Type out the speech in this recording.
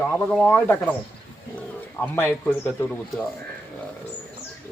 വ്യാപകമായിട്ട് അക്രമം, അമ്മയെ കത്തോട് കുത്തുക.